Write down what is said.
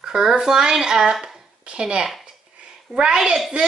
Curved line up, connect. Right at